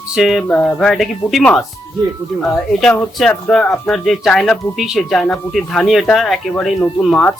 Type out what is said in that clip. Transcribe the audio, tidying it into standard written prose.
ভাই, এটা কি পুঁটি মাছ? জি, পুঁটি মাছ। এটা হচ্ছে আপনার যে চায়না পুঁটি, সেই চায়না পুঁটির ধানি। এটা একেবারেই নতুন মাছ।